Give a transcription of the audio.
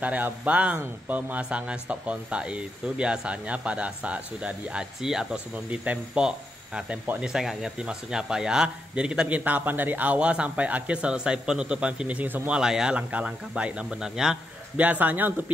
Ya bang, pemasangan stop kontak itu biasanya pada saat sudah diaci atau sebelum ditempok. Nah, tempok ini saya nggak ngerti maksudnya apa ya. Jadi kita bikin tahapan dari awal sampai akhir selesai penutupan finishing semua lah ya, langkah-langkah baik dan benarnya. Biasanya untuk